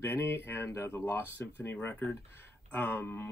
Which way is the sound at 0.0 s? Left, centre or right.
Left.